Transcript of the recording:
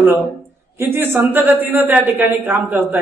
मुलं किती संतगतीनं त्या ठिकाणी काम करतायत.